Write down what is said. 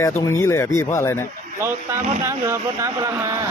ตรงนี้เลยอ่ะพี่เพราะอะไรเนี่ย เราตามรถน้ำอยู่ครับรถน้ำกำลังมา